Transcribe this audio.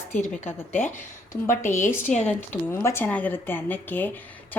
ಇರಬೇಕಾಗುತ್ತೆ. ತುಂಬ ಟೇಸ್ಟಿಯಾಗಂತೂ ತುಂಬ ಚೆನ್ನಾಗಿರುತ್ತೆ ಅನ್ನಕ್ಕೆ.